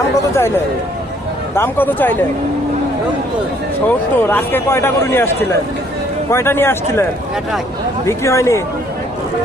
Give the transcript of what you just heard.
দাম কত চাইলে? দাম কত চাইলে? 70। আজকে কয়টা গরু নিয়ে আসছিলেন? কয়টা নিয়ে আসছিলেন? বিক্রি হয়নি?